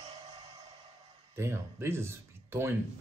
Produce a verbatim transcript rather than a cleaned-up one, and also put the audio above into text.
Damn, they just be throwing.